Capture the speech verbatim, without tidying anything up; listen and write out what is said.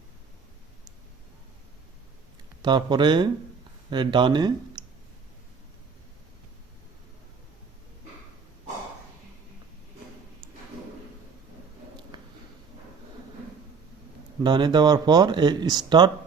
তারপরে ডানে ডানে দেওয়ার পর এই স্টার্ট।